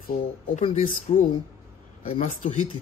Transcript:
For open this screw, I must to heat it.